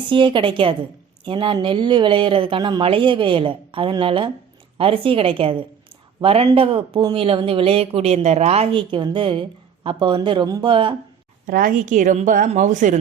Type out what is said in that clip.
அரிசியே கிடைக்காது. ஏன்னா நெல் விளையிறதுக்கான மழையே பெய்யலை, அதனால் அரிசி கிடைக்காது. வறண்ட பூமியில் வந்து விளையக்கூடிய இந்த ராகிக்கு வந்து அப்போ வந்து ரொம்ப ராகிக்கு ரொம்ப மவுசு.